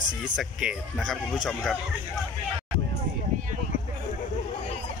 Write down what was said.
ศรีสะเกษนะครับคุณผู้ชมครับ